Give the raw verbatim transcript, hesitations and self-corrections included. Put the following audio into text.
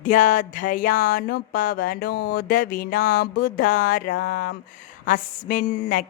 ध्याधयानुपवनोदविनाबुधाराम् अस्मिन्न।